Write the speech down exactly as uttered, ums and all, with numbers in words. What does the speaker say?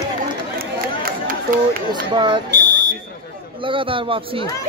तो इस बार लगातार वापसी।